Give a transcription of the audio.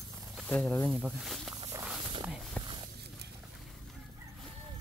Trae la leña para acá.